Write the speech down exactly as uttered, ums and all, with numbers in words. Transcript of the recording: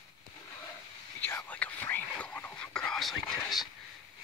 You got like a frame going over across like this.